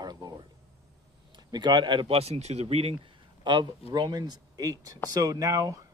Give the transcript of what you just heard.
our Lord. May God add a blessing to the reading of Romans 8. So now